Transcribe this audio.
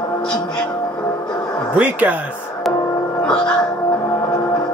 Weak ass.